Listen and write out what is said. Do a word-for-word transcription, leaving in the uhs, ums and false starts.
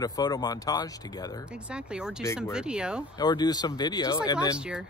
A photo montage together. Exactly, or do some Big word. video. Or do some video. and Just like last then, year.